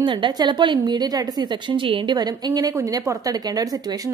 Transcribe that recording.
ചിലപ്പോൾ ഇമ്മീഡിയറ്റ് ആയിട്ട് C-സെക്ഷൻ ചെയ്യേണ്ടി വരും. എങ്ങനെ കുഞ്ഞിനെ പുറത്തെടുക്കേണ്ട ഒരു സിറ്റുവേഷൻ.